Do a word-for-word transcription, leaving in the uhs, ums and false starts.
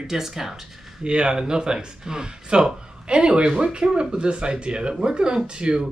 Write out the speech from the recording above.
Discount. Yeah, no thanks. Mm. So anyway, we came up with this idea that we're going to